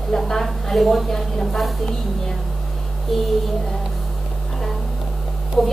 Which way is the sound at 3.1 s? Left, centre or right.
Centre.